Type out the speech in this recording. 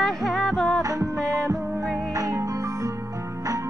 I have are the memories.